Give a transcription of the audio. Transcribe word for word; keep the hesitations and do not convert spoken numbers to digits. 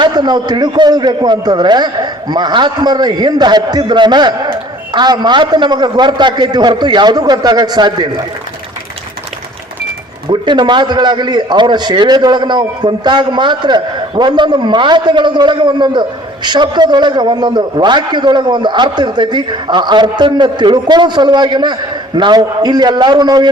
ಮಾತು ನಾವು ತಿಳ್ಕೊಳ್ಬೇಕು ಅಂತಂದ್ರೆ ಮಹಾತ್ಮರ ಹಿಂದೆ ಹತ್ತಿದ್ರನ ಆ ಮಾತು ನಮಗೆ ಗೊತ್ತಾಕೈತಿ ಹೊರತು ಯಾವುದೂ ಗೊತ್ತಾಗಕ್ ಸಾಧ್ಯ ಇಲ್ಲ. ಗುಟ್ಟಿನ ಮಾತುಗಳಾಗಲಿ, ಅವರ ಸೇವೆದೊಳಗೆ ನಾವು ಕುಂತಾಗ ಮಾತ್ರ ಒಂದೊಂದು ಮಾತುಗಳದೊಳಗೆ, ಒಂದೊಂದು ಶಬ್ದದೊಳಗೆ, ಒಂದೊಂದು ವಾಕ್ಯದೊಳಗೆ ಒಂದು ಅರ್ಥ ಇರ್ತೈತಿ. ಆ ಅರ್ಥನ ತಿಳ್ಕೊಳ್ಳೋ ಸಲುವಾಗಿನ ನಾವು ಇಲ್ಲಿ ಎಲ್ಲಾರು ನಾವು.